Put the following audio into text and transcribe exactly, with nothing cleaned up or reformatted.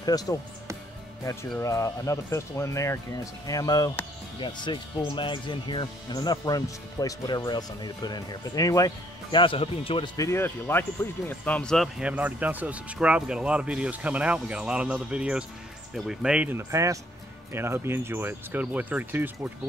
Pistol. Got your uh, another pistol in there, carrying some ammo. You got six full mags in here and enough room just to place whatever else I need to put in here. But anyway, guys, I hope you enjoyed this video. If you liked it, please give me a thumbs up. If you haven't already done so, subscribe. We got a lot of videos coming out. We got a lot of other videos that we've made in the past, and I hope you enjoy it. It's Codeboy thirty-two, Sports Boy.